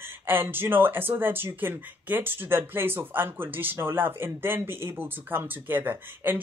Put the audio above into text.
And, you know, so that you can get to that place of unconditional love and then be able to come together. And